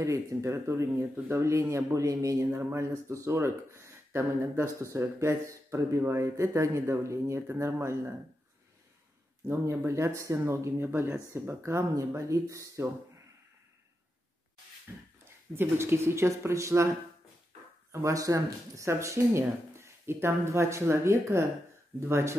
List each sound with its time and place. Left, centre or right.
0.0 s speech: right
9.5 s speech: right
15.5 s speech: right
17.9 s speech: right